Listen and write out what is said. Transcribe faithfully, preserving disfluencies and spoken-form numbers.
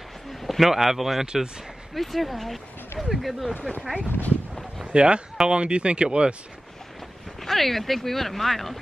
No avalanches. We survived. That was a good little quick hike. Yeah? How long do you think it was? I don't even think we went a mile.